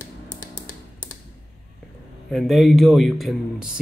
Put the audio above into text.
And there you go, you can see.